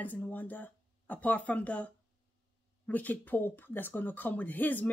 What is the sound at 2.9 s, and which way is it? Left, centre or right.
Speech, left.